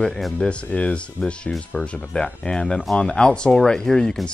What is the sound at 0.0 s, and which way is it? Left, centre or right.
Speech, centre.